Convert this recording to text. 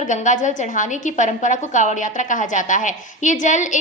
गंगा जल चढ़ाने की परंपरा को कांवड़ यात्रा कहा जाता है। ये जल।